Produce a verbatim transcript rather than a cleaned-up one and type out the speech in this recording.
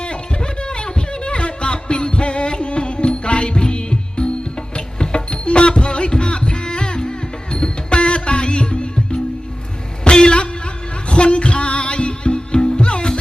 พี่พูดเรื่องอะไรของพี่เนี่ย เจ้ากลับบินโพงไกลพี่ มาเผยท่าแท้ แปรไต ไปรักคนขาย โล